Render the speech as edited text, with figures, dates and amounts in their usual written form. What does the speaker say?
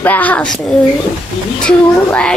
Warehouse to.